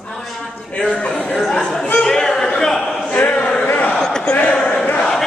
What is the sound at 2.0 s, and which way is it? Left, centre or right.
Chatter, centre.